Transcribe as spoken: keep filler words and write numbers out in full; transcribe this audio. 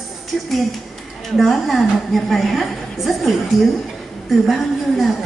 Trước tiên, đó là một nhà bài hát rất nổi tiếng từ bao nhiêu là.